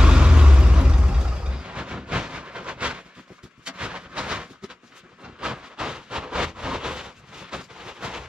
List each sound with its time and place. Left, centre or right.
0.0 s vehicle: centre
3.6 s artillery fire: centre
5.4 s a sound: centre